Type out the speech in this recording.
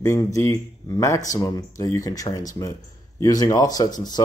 being the maximum that you can transmit. Using offsets and